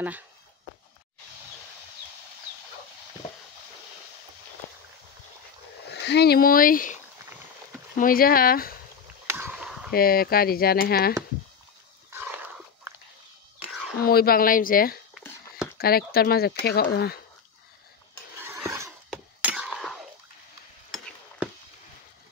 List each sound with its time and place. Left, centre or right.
5.9 s speech: left
9.3 s a sound: centre
9.9 s speech: left
12.1 s dog: centre
13.9 s speech: left
18.4 s a sound: centre